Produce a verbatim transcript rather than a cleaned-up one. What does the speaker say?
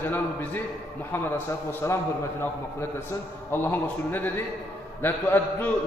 Celaluhu bizi Muhammed Aleyhisselatü Vesselam hürmetine affı mağfiret etsin. Allah'ın Resulü ne dedi? La tuaddu.